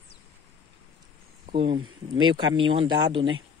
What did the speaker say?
Com meio caminho andado, né?